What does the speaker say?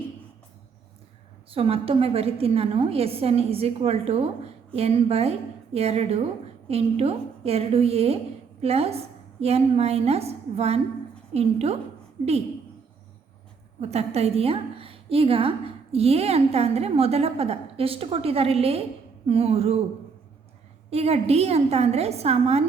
So ಮತ್ತೊಮ್ಮೆ ಬರಿತೀನಿ ನಾನು. Sn is equal to n by 2 into 2 a plus n minus 1 into d. ಗೊತ್ತಾಗ್ತಾ ಇದೆಯಾ? ಈಗ ಎ ಅಂತ ಅಂದರೆ ಮೊದಲ ಪದ ಎಷ್ಟು ಕೊಟ್ಟಿದ್ದಾರೆ ಇಲ್ಲಿ? ಮೂರು. ಈಗ ಡಿ ಅಂತ ಅಂದರೆ ಸಾಮಾನ್ಯ.